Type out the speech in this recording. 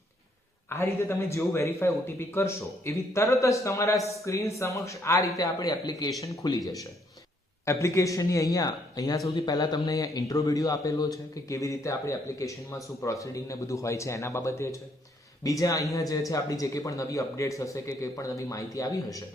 આ રીતે તમે જેવું વેરીફાઈ ઓટીપી કરશો એવી તરત જ તમારા સ્ક્રીન સમક્ષ આ રીતે આપણી એપ્લિકેશન ખુલી જશે. એપ્લિકેશનની અહીંયા સૌથી પહેલાં તમને અહીંયા ઇન્ટ્રો વિડીયો આપેલો છે કે કેવી રીતે આપણી એપ્લિકેશનમાં શું પ્રોસિડિંગ ને બધું હોય છે એના બાબતે છે. બીજા અહીંયા જે છે, આપણી જે કંઈ પણ નવી અપડેટ્સ હશે કે કંઈ પણ નવી માહિતી આવી હશે.